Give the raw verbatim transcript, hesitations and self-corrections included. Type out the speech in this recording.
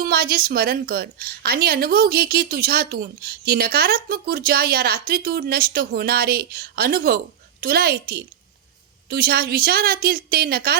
माझे स्मरण कर आणि अनुभव घे की तुझ्यातून ती नकारात्मक ऊर्जा या रात्रीतून नष्ट होणारे अनुभव तुला येतील. तुझ्या विचारातील ते नकार.